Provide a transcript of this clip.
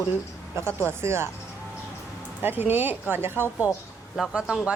แล้วก็ตัวเสื้อ แล้วทีนี้ก่อนจะเข้าปกเราก็ต้องวัด